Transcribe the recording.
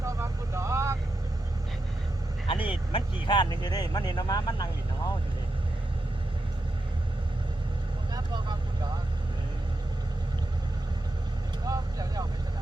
อันนี้มันขี่ข้านนี่คือเด้มันเห็นออกมามันนั่งหลินของเฮาอยู่เด้ บ่งามบ่ฟังคุณดอก ก็เดี๋ยวไป